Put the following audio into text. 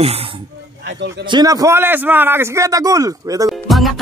Sinapoles, mga kagis. Kuya Dagul. Kuya Dagul. Mga.